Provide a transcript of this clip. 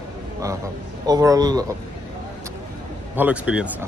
Overall ভালো experience.